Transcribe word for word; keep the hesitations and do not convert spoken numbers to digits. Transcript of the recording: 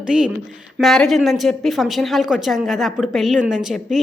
Marriage ఉందని చెప్పి function హాల్కి వచ్చాం కదా, అప్పుడు పెళ్ళి ఉందని చెప్పి.